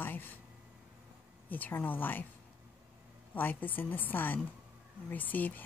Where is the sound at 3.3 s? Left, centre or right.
Left.